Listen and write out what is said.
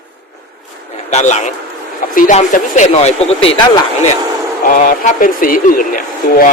ด้านหลังครับสีดำจะพิเศษหน่อยปกติด้านหลังเนี่ย ถ้าเป็นสีอื่นเนี่ยตัว